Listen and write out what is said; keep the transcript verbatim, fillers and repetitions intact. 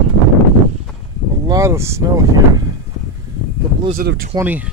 A lot of snow here. The blizzard of twenty.